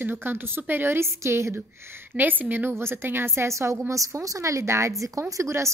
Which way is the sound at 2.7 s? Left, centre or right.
Right.